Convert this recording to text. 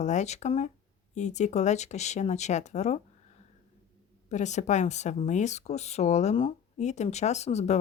Колечками, і ці колечка ще на четверо. Пересипаємо все в миску, солимо і тим часом збиваємо.